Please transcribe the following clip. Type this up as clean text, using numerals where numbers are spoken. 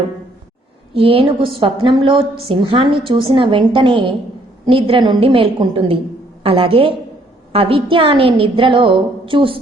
ఏనుగు స్వప్నంలో సింహాన్ని చూసిన వెంటనే నిద్ర నుండి మేల్కొంటుంది. అలాగే అవిద్య అనే నిద్రలో.